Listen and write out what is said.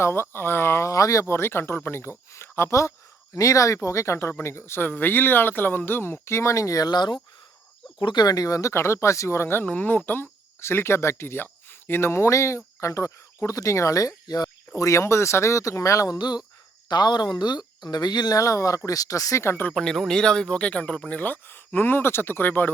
ஆவியாக போகிறதையும் கண்ட்ரோல் பண்ணிக்கும். அப்போ நீராவி போகை கண்ட்ரோல் பண்ணிக்கும். ஸோ வெயில் காலத்தில் வந்து முக்கியமாக நீங்கள் எல்லோரும் கொடுக்க வேண்டியது வந்து கடல் பாசி உரங்க, நுண்ணூட்டம், சிலிக்கா பாக்டீரியா, இந்த மூணையும் கண்ட்ரோல் கொடுத்துட்டிங்கனாலே ஒரு 80% மேலே வந்து தாவரம் வந்து அந்த வெயில்னால வரக்கூடிய ஸ்ட்ரெஸ்ஸையும் கண்ட்ரோல் பண்ணிடும், நீராவி போக்கை கண்ட்ரோல் பண்ணிடலாம், நுண்ணூட்டச்சத்து குறைபாடு.